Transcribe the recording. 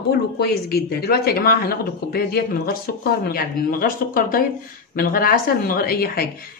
وكويس جدا. دلوقتي يا جماعة هناخد الكوباية ديت من غير سكر، يعني من غير سكر دايت، من غير عسل، من غير اي حاجة.